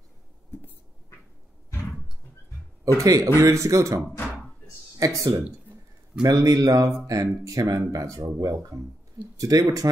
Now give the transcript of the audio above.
Okay, are we ready to go, Tom? Yes. Excellent. Melanie Love and Keman Basra, welcome. Today we're trying